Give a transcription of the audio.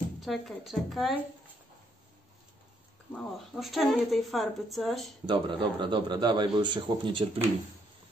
Czekaj, czekaj. Mało. Oszczędnie tej farby coś. Dobra, dobra, dobra, dawaj, bo już się chłop niecierpliwi.